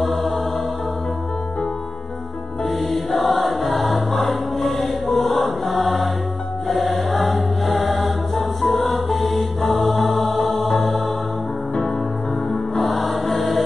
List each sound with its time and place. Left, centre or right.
2.6 s music: centre
6.7 s choir: centre
12.4 s music: centre